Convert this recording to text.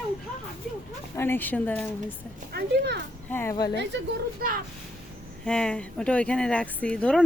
অনেক সুন্দর আম হয়েছে। হ্যাঁ বলো। হ্যাঁ ওটা ওইখানে রাখছি, ধরো।